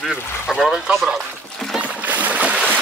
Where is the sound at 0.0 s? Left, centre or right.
Centre.